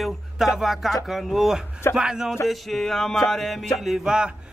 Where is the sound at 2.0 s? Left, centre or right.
Centre.